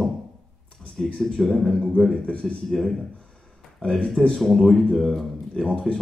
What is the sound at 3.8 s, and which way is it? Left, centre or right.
Speech, centre.